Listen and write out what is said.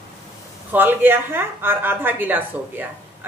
खौल गया है और आधा गिलास हो गया।